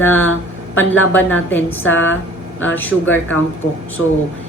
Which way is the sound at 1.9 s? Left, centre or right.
Left.